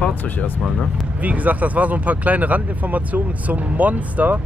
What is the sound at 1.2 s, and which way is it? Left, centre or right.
Speech, right.